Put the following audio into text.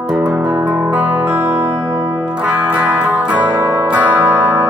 (no speech)